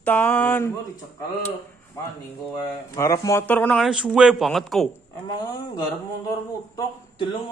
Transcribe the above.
Tan. Gua dicekel maning kowe. Garap motor kono suwe banget kok. Emang garap motor mutok deleng.